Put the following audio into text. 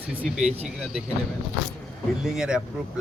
CC পেয়েছি কিনা দেখে নেবেন, বিল্ডিংয়ের অ্যাপ্রুভ।